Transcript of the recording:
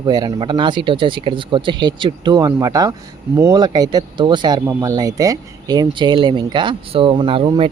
పోయారనమాట. నా సీట్ వచ్చేసి ఇక్కడ చూసుకోవచ్చు H2 అనమాట. మూలకైతే తోసారు మమ్మల్ని అయితే, ఏం చేయలేము ఇంకా. సో నా రూమ్మేట్.